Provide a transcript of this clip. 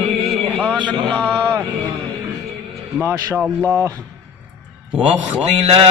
سبحان اللہ۔ ما شاء اللہ۔ واختلاف۔